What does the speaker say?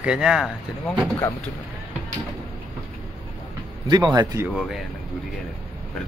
Sebagainya. Jadi wong gak mudun. Ndi mau Hadi? Oh, kayak nang mburi kae.